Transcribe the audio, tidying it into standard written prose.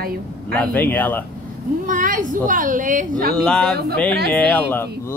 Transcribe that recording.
Lá vem ela. Mas o Alê já me deu meu presente. Ela.